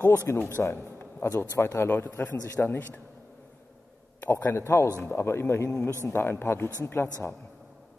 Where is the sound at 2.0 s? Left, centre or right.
Left.